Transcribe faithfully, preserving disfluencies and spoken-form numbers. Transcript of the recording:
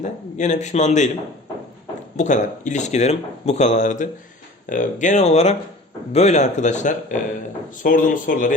Yine pişman değilim. Bu kadar. İlişkilerim bu kadardı. Ee, genel olarak böyle arkadaşlar. Ee, sorduğunuz soruları